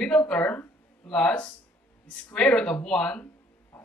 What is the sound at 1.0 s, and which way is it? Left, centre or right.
Speech, left.